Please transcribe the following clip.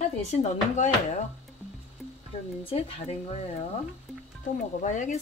파 대신 넣는 거예요. 그럼 이제 다 된 거예요. 또 먹어봐야겠어요.